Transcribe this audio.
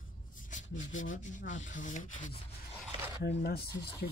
is what I call it, because her and my sister.